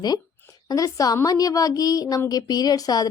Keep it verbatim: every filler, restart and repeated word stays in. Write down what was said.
ಅಂದರೆ ಸಾಮಾನ್ಯವಾಗಿ ನಮಗೆ ಪೀರಿಯಡ್ಸ್ ಆದರೆ.